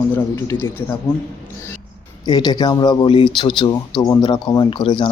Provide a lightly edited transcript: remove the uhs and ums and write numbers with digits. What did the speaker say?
বন্ধুরা, ভিডিওটি দেখতে থাকুন। এইটাকে আমরা বলি ছুচু। তো বন্ধুরা, কমেন্ট করে জানান।